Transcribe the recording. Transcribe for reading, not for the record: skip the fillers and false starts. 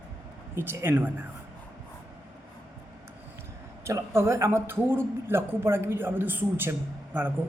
નીચે N1 આવે. ચલો, હવે આમાં થોડુંક લખવું પડે કે બીજું આ બધું શું છે, બાળકો.